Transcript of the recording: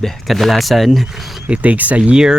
Kadalasan, it takes a year.